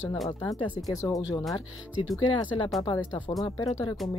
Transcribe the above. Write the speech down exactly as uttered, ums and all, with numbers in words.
Bastante, así que eso es opcional. Si tú quieres hacer la papa de esta forma, pero te recomiendo.